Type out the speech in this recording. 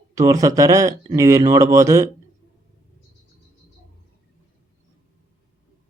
ತೋರ್ಸತ್ತಾರ. ನೀವು ಇಲ್ಲಿ ನೋಡ್ಬೋದು.